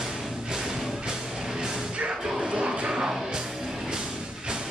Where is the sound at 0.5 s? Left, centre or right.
Right.